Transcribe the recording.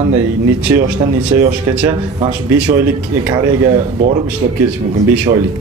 Qanday, necha yoshdan necha yoshgacha mana shu 5 oylik Koreyaga borib ishlab kelish mumkin, 5 oylik?